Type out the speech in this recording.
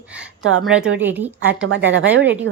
তো আমরা তো রেডি, আর তোমার দাদাভাইও রেডি।